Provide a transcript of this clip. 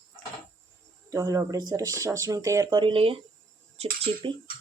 તો હલો, આપણે સરસ ચાસણી તૈયાર કરી લઈએ ચીપચીપી.